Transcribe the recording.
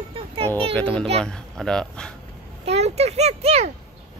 Oke teman-teman, ada. Untuk kecil.